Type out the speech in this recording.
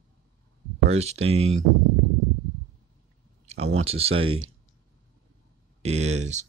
First thing I want to say is